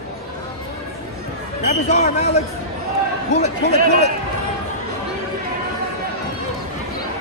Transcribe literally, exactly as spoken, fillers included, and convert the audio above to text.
Grab his arm, Alex. Pull it, pull it, pull it.